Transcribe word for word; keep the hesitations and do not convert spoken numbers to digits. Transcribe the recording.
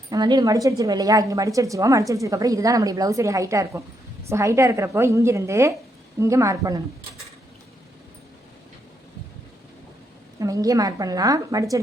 நம்ம வந்து இது மடிச்சடிச்சிருவோம் இல்லையா? இங்கே மடிச்சடிச்சிருவோம். மடிச்சடிச்சதுக்கப்புறம் இதுதான் நம்முடைய ப்ளவுஸுடைய ஹைட்டாக இருக்கும். ஸோ ஹைட்டாக இருக்கிறப்போ இங்கிருந்து இங்கே மார்க் பண்ணணும். நம்ம இங்கேயே மார்க் பண்ணலாம். மடிச்சடி.